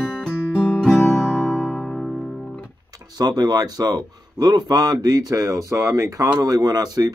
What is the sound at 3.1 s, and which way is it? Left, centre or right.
Speech, right.